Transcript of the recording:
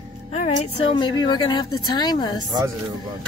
All right, so maybe we're gonna have to time us. Positive about.